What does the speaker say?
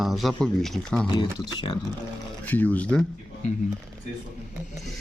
Запобіжник, ага. І тут ще один. Fuse, да? Угу.